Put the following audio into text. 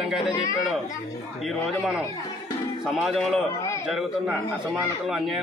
అయితే చెప్పాడో, ఈరోజు మనం సమాజంలో జరుగుతున్న అసమానతలు, అన్యాయం.